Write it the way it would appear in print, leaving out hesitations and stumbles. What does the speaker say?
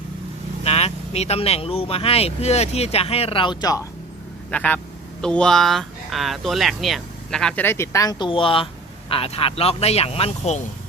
นะมีตำแหน่งรูมาให้เพื่อที่จะให้เราเจาะ นะครับตัว rack เนี่ยนะครับจะได้ติดตั้งตัว ถาดล็อกได้อย่างมั่นคง